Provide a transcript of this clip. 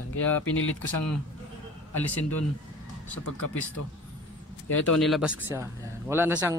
Kaya pinilit ko siyang alisin dun sa pagkapisto. Kaya ito nilabas ko siya. Ayan. Wala na siyang